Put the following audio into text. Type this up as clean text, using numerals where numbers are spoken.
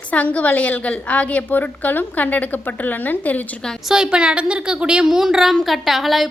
சங்கு வளையல்கள் ஆகிய பொருட்களும் கண்டெடுக்கப்பட்டுள்ளன தெரிவிச்சிருக்காங்க. ஸோ இப்போ நடந்திருக்கக்கூடிய மூன்றாம் கட்ட அகழாய்வு.